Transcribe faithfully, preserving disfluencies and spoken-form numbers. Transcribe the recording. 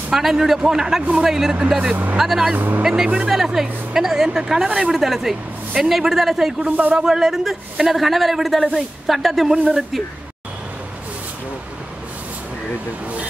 ஆனால் என்னுடைய போன் அடக்குமுறையில் இருக்கின்றது. அதனால் என்னை விடுதலை செய், என் கணவரை விடுதலை செய், என்னை விடுதலை செய், குடும்ப உறவுகளிலிருந்து எனது கணவரை விடுதலை செய், சட்டத்தை முன்னிறுத்தி.